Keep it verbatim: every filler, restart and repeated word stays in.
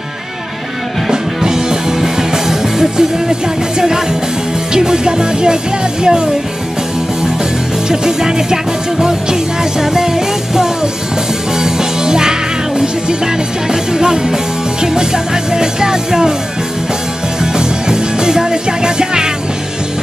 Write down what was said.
Je suis un escargot qui mousse comme un vieux glavio. Je suis un escargot qui n'a jamais eu de peau. Là où je suis un escargot qui mousse comme un vieux glavio. Je suis un escargot.